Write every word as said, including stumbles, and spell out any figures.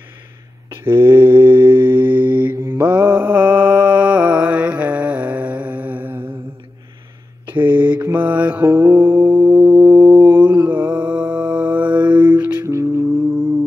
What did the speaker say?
Take my hand, take my whole life too.